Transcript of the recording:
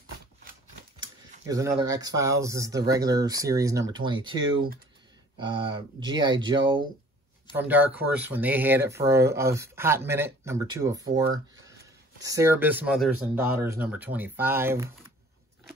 Here's another X-Files. This is the regular series number 22. G.I. Joe from Dark Horse when they had it for a hot minute, number 2 of 4. Cerebus Mothers and Daughters, number 25.